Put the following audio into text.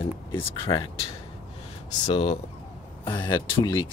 And it's cracked. So I had two leaks.